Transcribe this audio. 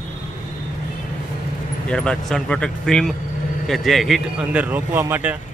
ત્યારબાદ સન protect film કે જે હીટ અંદર રોકવા માટે.